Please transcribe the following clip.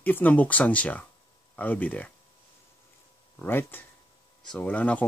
If nabuksan siya, I will be there. Right? So wala na akong